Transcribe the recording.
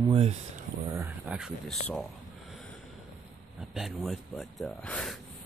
With, or actually just saw. Not been with, but.